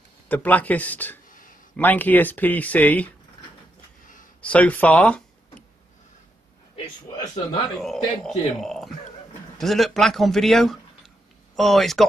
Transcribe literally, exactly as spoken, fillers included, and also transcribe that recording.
The blackest, mankiest P C so far. It's worse than that, it's dead, Jim. Does it look black on video? Oh, it's got